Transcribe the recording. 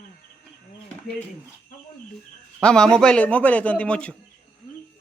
ಮಾಮ, mobile mobile ಐತಂತಿ ಮೊಚ್ಚು.